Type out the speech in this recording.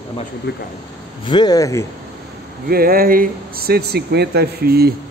É mais complicado. VR. VR 150 FI.